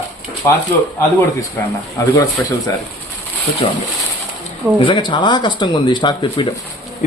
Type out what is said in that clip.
Parcel అది కూడా తీసుకురా అన్న, అది కూడా స్పెషల్ శారీ. సో చూడండి, నిజంగా చాలా కష్టంగా ఉంది స్టాక్ తెప్పించడం.